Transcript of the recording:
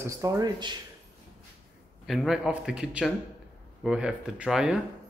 The storage, and right off the kitchen, we'll have the dryer.